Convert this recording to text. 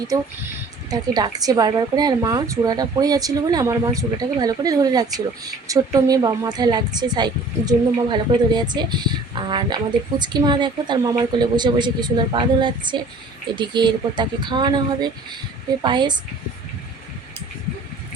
তো তাকে ডাকছে বারবার করে, আর মা চূড়াটা পড়ে যাচ্ছিলো বলে আমার মা চূড়াটাকে ভালো করে ধরে রাখছিলো। ছোট্ট মেয়ে বা মাথায় লাগছে তাই জন্য মা ভালো করে ধরে আছে। আর আমাদের পুচকি মা দেখো তার মামার কোলে বসে বসে কি সুন্দর পা দোলাচ্ছে। এদিকে এরপর তাকে খাওয়ানো হবে পায়েস।